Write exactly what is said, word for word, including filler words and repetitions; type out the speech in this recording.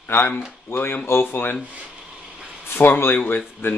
And I'm William O'Fallon, formerly with the